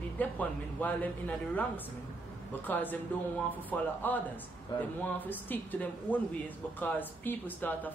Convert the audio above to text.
Deh pon, man, while dem inna di ranks, man, because dem don't want fi follow orders. Right. Dem want fi stick to dem own ways because people start to